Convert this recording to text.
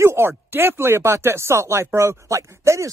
You are definitely about that salt life, bro. Like, that is